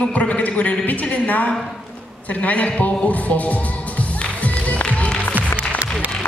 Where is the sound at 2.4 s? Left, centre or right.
Left.